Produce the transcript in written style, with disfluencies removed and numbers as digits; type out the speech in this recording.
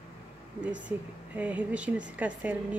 Revestindo esse castelo.